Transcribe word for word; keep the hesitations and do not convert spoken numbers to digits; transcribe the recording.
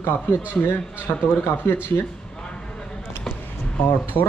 काफ़ी अच्छी है, छत वगैरह काफ़ी अच्छी है। और थोड़ा।